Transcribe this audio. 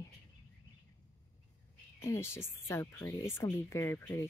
And it's just so pretty. It's going to be very pretty.